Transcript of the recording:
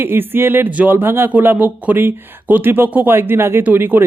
ECL এর জলভাঙা খোলা মুখ খনি কর্তৃপক্ষ কয়েকদিন আগে তৈরি করে।